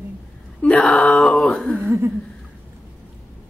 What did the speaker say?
No!